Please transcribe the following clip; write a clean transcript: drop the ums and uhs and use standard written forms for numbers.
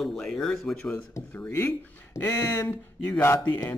Layers, which was 3, and you got the